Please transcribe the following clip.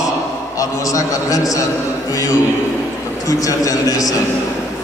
Or Osaka Convention to you, the future generation.